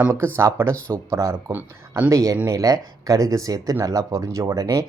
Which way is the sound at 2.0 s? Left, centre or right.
Right.